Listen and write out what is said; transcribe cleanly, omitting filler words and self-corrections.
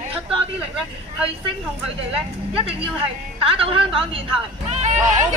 出多啲力咧，去聲控佢哋咧，一定要係打倒香港電台。